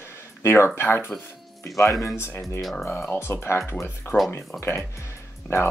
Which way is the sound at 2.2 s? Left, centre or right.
Left.